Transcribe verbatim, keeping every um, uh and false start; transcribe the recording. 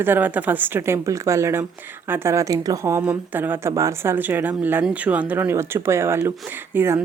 తర్వాత ఫస్ట్ టెంపుల్కి వెళ్ళడం, ఆ తర్వాత ఇంట్లో హోమం, తర్వాత బారసాలు చేయడం, లంచ్, అందులోని వచ్చిపోయే వాళ్ళు, ఇదంతా.